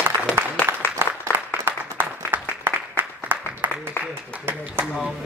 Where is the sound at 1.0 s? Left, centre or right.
Right.